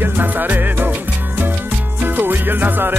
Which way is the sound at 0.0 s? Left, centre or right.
Right.